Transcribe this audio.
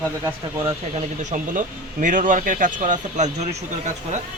ভাবে কাজটা করা আছে। এখানে কিন্তু সম্পূর্ণ মিরর ওয়ার্কের কাজ করা আছে, প্লাস জরি সুতোর কাজ করা।